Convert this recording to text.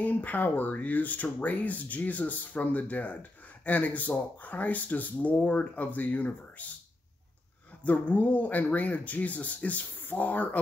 Power used to raise Jesus from the dead and exalt Christ as Lord of the universe. The rule and reign of Jesus is far